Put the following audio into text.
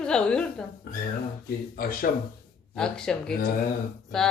Uyurdun. Ha, akşam. Akşam gece. He.